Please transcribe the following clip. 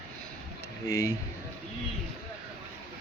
এই।